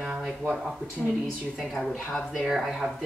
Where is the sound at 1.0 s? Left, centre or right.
Centre.